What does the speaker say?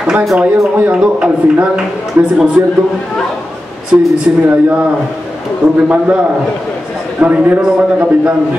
Damas y caballeros, vamos llegando al final de este concierto. Sí, mira, ya donde manda marinero no manda capitán.